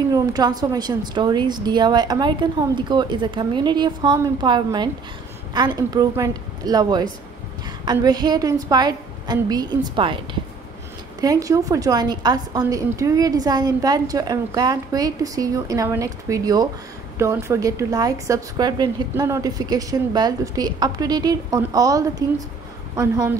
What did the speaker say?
Room transformation stories. DIY American Home Decor is a community of home empowerment and improvement lovers, and we're here to inspire and be inspired. Thank you for joining us on the interior design adventure, and we can't wait to see you in our next video. Don't forget to like, subscribe and hit the notification bell to stay up to date on all the things on home.